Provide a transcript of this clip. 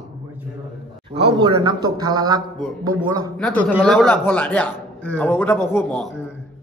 เอาบัวน้ำตกทาราลักบัวบัว น้ำตกทาราลักละพอละเนี่ยเอาไว้อุดพอคู่หมอ